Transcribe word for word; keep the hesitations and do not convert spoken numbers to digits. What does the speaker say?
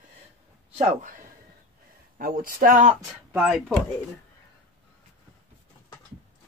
So I would start by putting